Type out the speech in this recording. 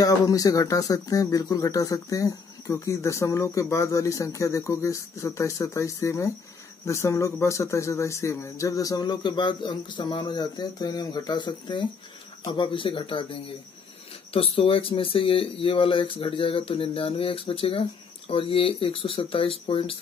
अब हम इसे घटा सकते हैं, बिल्कुल घटा सकते हैं, क्योंकि दशमलव के बाद वाली संख्या देखोगे 27 27 सेम है, दशमलव के बाद 27 27 सेम है। जब दशमलव के बाद अंक समान हो जाते हैं तो इन्हें हम घटा सकते हैं। अब आप इसे घटा देंगे तो 100x में से ये वाला x घट जाएगा तो 99x बचेगा, और ये 127.